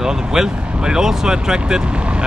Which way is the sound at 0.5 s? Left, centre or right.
Right.